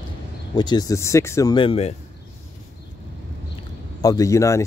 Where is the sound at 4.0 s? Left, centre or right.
Centre.